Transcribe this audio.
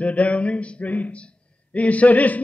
To Downing Street. He said it's